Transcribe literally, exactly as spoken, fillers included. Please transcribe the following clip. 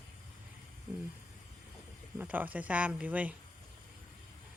อืม มาถอดใส่ซ้ำพี่เว้ย